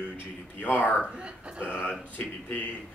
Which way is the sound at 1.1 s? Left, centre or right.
Right.